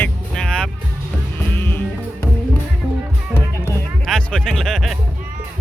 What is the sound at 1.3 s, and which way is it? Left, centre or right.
Music, left.